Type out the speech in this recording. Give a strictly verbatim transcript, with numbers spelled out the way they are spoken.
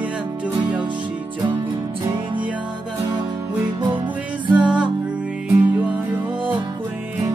တို့ရောက်ရှိကြောင်းကိုကြေညာကငွေမုံငွေစားရီရွာတော့ကွယ်။